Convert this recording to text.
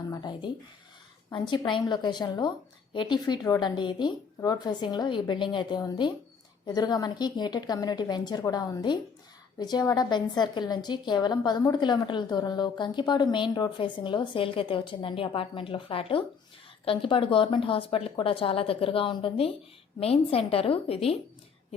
అనమాట. ఇది మంచి ప్రైమ్ లొకేషన్లో 80 ఫీట్ రోడ్ అండి. ఇది రోడ్ ఫేసింగ్లో ఈ బిల్డింగ్ అయితే ఉంది. ఎదురుగా మనకి gated community venture కూడా ఉంది. విజయవాడ బెంజ్ సర్కిల్ నుంచి కేవలం 13 కిలోమీటర్ల దూరంలో కంకిపాడు మెయిన్ రోడ్ ఫేసింగ్లో సేల్కి అయితే వచ్చిందండి అపార్ట్మెంట్లో flat. Kankipadu government hospital కూడా చాలా దగ్గరగా ఉంటుంది. మెయిన్ సెంటరు ఇది.